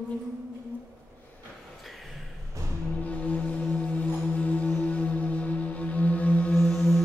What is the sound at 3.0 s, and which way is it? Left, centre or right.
Music, left.